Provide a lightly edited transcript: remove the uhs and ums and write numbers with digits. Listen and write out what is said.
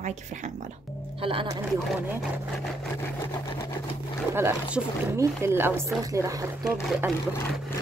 معي كيف رح اعملها. هلا أنا عندي هون، هلا رح تشوفوا كمية الاوساخ اللي رح تطب بقلبها.